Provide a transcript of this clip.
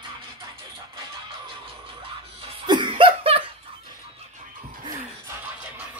(no speech)